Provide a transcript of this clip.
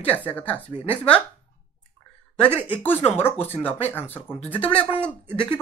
ଆସିବା କଥା ଆସିବେ। ନେକ୍ସଟ ବା ଦୟାକରି 21 ନମ୍ବର କୋଶ୍ଚିନ୍ ଦେବା ପାଇଁ ଆନ୍ସର କରନ୍ତୁ। ଯେତେବେଳେ ଆପଣ ଦେଖି।